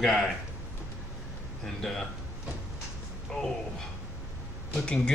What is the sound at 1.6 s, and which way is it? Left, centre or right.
Speech, centre.